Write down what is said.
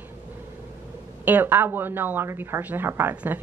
I will no longer be purchasing her products in the